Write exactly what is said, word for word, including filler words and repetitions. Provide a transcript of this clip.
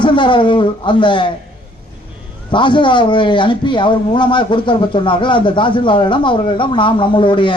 தாசில்தார் அவர்கள் அந்த தாசில்தார் அவர்களை அனுப்பி அவர் மூலமாக கொடுத்து அனுப்ப சொன்னார்கள். அந்த தாசில்தாரிடம் அவர்களிடம் நாம் நம்மளுடைய.